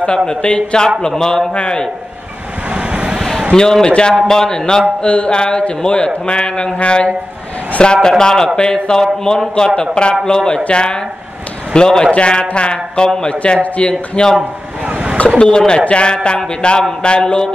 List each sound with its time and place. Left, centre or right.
0.3 s a man's voice: left
2.7 s vehicle: right
3.2 s a sound: centre
3.5 s a man's voice: centre
5.0 s a man's voice: left
14.9 s a sound: right
15.2 s speech: left